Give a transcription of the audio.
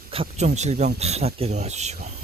각종 질병 다 낫게 도와주시고.